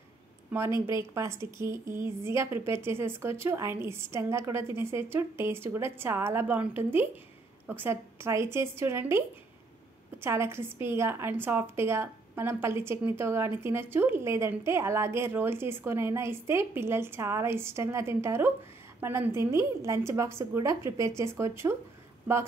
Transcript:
Morning బ్రేక్ఫాస్ట్కి ఈజీగా prepare చేసేసుకోవచ్చు అండ్ ఇష్టంగా కూడా తినేసేయచ్చు. టేస్ట్ కూడా చాలా బాగుంటుంది. ఒకసారి ట్రై చేసి చూడండి. చాలా క్రిస్పీగా అండ్ సాఫ్ట్గా మనం పల్లి చట్నీతో కానీ తినచ్చు, లేదంటే అలాగే రోల్ చేసుకొని అయినా ఇస్తే పిల్లలు చాలా ఇష్టంగా తింటారు. మనం దీన్ని లంచ్ బాక్స్ కూడా ప్రిపేర్ చేసుకోవచ్చు. బాక్స్.